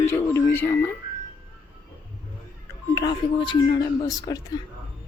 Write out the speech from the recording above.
જેવું જ હોય છે આમાં. ટ્રાફિક ઓછી નડે બસ કરતાં.